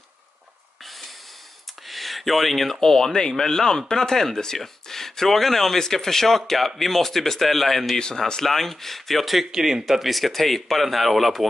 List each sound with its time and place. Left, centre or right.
1.9 s speech: centre
8.0 s speech: centre